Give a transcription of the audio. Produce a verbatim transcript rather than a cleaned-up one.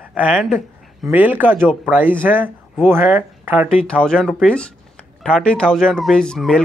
And male का जो price है वो है thirty thousand rupees, thirty thousand rupees male.